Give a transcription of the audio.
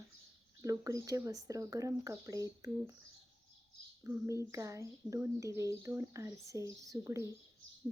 लोकरीचे वस्त्र, गरम कपडे, तूप, भूमी, गाय, दोन दिवे, दोन आरसे, सुगडे.